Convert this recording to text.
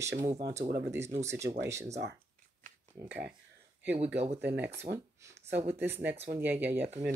Move on to whatever these new situations are. Okay, here we go with the next one. So with this next one, yeah, community.